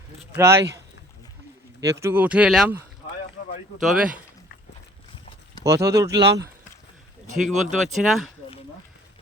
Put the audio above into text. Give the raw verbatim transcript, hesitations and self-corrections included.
প্রায় একটুকু উঠে এলাম, তবে কত দূর উঠলাম ঠিক বলতে পারছি না।